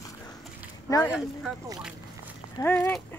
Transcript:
No, I got this purple one. Alright.